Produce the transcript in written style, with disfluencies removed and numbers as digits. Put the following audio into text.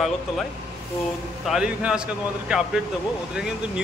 আগরতলায়। তো তারই ওখানে আজকে তোমাদেরকে আপডেট দেবো। ওদের কিন্তু নিউ।